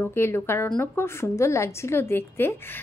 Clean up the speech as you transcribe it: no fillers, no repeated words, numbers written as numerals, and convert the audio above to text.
লোকে লোকারণ্য, খুব সুন্দর লাগছিল দেখতে।